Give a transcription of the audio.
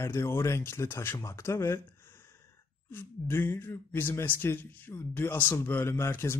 O renkli taşımakta ve bizim eski asıl böyle merkez.